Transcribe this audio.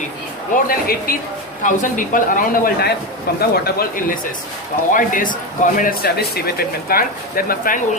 More than 80,000 people around the world die from the waterborne illnesses. To avoid this, government established sewage treatment plant that my friend will.